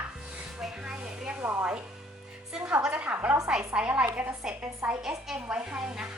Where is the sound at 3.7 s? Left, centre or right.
Right.